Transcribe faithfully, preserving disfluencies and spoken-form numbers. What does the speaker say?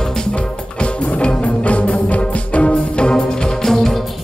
(no speech)